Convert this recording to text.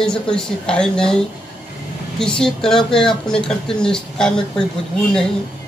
से कोई शिकायत नहीं, किसी तरह के अपने कर्तव्य निष्ठा में कोई बदबू नहीं।